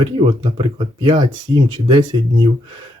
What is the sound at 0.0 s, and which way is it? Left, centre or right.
Speech, right.